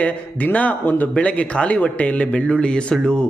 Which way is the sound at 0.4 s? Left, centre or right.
Left.